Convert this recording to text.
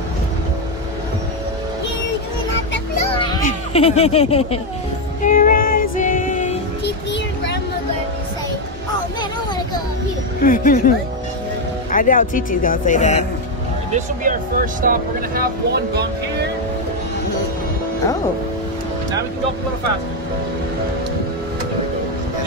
You're doing at the floor. They're rising. Titi and Grandma going to say, oh man, I want to go up here. I doubt Titi's gonna say that. This will be our first stop. We're gonna have one bump here. Oh. Now we can go up a little faster.